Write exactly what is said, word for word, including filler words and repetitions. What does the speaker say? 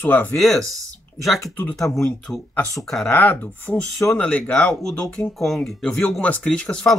Sua vez, já que tudo está muito açucarado, funciona legal o Donkey Kong. Eu vi algumas críticas falando